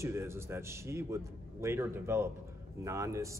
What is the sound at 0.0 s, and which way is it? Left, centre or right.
Speech, centre.